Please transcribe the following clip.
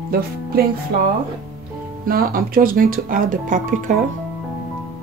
The plain flour. Now I'm just going to add the paprika.